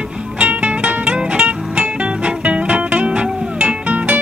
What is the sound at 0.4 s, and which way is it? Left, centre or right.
Music, right.